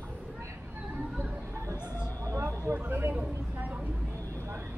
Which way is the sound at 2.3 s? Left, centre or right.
Right.